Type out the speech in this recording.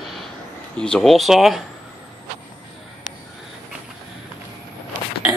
Use a hole saw.